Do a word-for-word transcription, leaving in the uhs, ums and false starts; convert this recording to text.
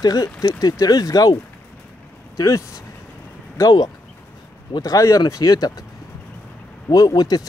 تغ... ت- ت- تعوز جو، تعوز جوك وتغير نفسيتك و... وتتسلى.